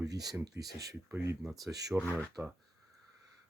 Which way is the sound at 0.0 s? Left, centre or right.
Right.